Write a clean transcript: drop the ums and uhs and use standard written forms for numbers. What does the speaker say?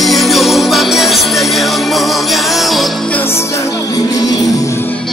Ljubav nestaje od moga oka svaki mig.